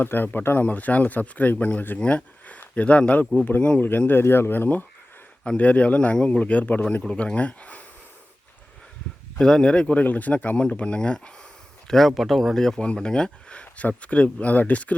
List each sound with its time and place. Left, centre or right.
0.0 s speech: left
2.0 s a sound: centre
2.6 s speech: centre
9.4 s speech: centre
11.9 s speech: centre